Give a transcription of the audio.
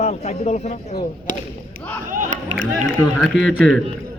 কিন্তু হাঁকিয়েছেন।